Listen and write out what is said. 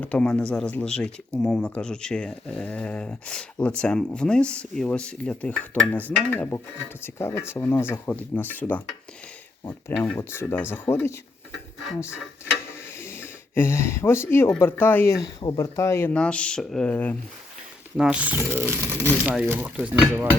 У мене зараз лежить, умовно кажучи, лицем вниз. І ось для тих, хто не знає або хто цікавиться, вона заходить у нас сюди. От прямо от сюди заходить. Ось. Ось і обертає наш, не знаю, його хтось називає.